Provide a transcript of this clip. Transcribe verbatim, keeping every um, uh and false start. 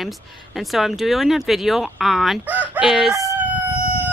And so I'm doing a video on is.